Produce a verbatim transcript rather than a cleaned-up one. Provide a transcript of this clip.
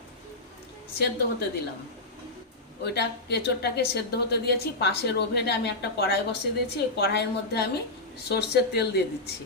সেদ্ধ হতে দিলাম। ওইটা কেচরটাকে সেদ্ধ হতে দিয়েছি। পাশের ওভেনে আমি একটা কড়াই বসিয়ে দিয়েছি। ওই কড়াইয়ের মধ্যে আমি সর্ষের তেল দিয়ে দিচ্ছি।